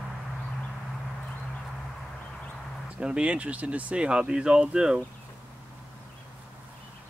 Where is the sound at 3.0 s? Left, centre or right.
Right.